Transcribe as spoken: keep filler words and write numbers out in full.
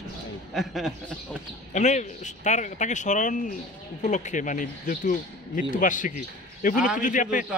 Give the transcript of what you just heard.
এমনি তার তাকে স্মরণ উপলক্ষে, মানে যেহেতু মৃত্যুবার্ষিকী, এ উপলক্ষে যদি আপনি।